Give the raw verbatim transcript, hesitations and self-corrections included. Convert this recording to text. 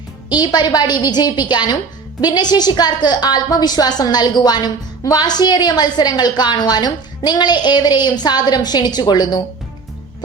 ഈ പരിപാടി വിജയിപ്പിക്കാനും ഭിന്നശേഷിക്കാർക്ക് ആത്മവിശ്വാസം നൽകുവാനും വാശിയേറിയ മത്സരങ്ങൾ കാണുവാനും നിങ്ങളെ ഏവരെയും സാദരം ക്ഷണിച്ചുകൊള്ളുന്നു.